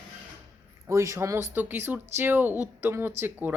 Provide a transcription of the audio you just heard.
ওই সমস্ত কিছুর চেয়েও উত্তম হচ্ছে কোরআন।